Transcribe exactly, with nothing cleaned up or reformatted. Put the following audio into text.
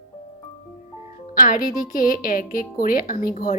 আর এদিকে এক এক করে আমি ঘরে।